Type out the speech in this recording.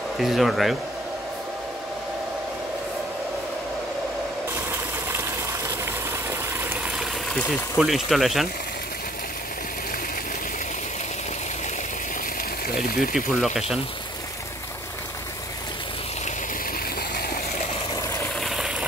This is our drive. This is full installation. Very beautiful location.